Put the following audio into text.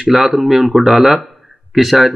मुश्किलात उनमें उनको डाला कि शायद।